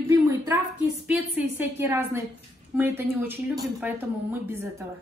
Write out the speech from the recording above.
Любимые травки, специи всякие разные. Мы это не очень любим, поэтому мы без этого.